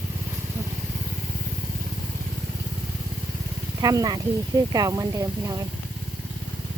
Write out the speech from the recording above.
ทำหน้าที่คือเก่าเหมือนเดิมพี่น้องเอ้ย.